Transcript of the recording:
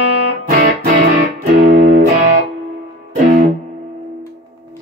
(no speech)